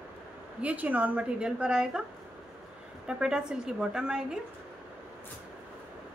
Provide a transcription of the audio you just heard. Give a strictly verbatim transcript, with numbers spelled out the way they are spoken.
ये chinon material पर आएगा, टपेटा सिल्क की बॉटम आएगी।